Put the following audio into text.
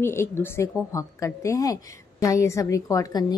एक दूसरे को हग करते हैं। ये सब रिकॉर्ड करने।